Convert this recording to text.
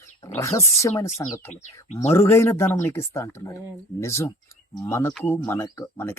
రహస్యమైన సంగతులు, మరుగైన ధనం నీకు ఇస్తా అంటున్నాడు. నిజం, మనకి.